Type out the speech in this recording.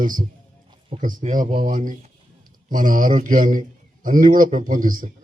తెలుసు, ఒక స్నేహభావాన్ని, మన ఆరోగ్యాన్ని అన్నీ కూడా పెంపొందిస్తాయి.